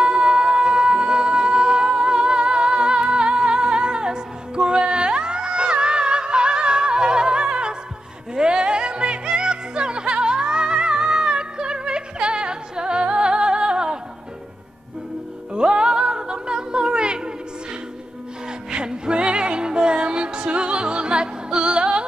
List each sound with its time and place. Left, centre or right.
0.0 s music: right
15.5 s music: right
18.7 s music: right